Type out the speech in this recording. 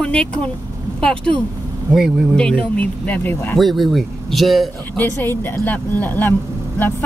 Connaît partout. Oui. They know me everywhere. Oui. They say la.